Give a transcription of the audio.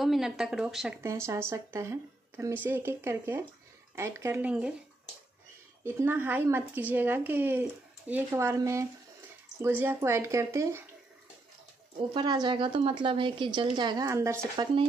2 minute तक रोक सकते हैं, सह सकता है। तो हम इसे एक एक करके ऐड कर लेंगे। इतना हाई मत कीजिएगा कि एक बार में गुजिया को ऐड करते ऊपर आ जाएगा तो मतलब है कि जल जाएगा, अंदर से पक नहीं।